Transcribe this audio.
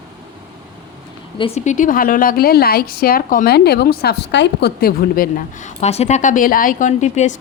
রেসিপিটি ভালো লাগলে like, share, comment এবং সাবস্ক্রাইব করতে ভুলবেন না। পাশে থাকা বেল আইকনটি প্রেস।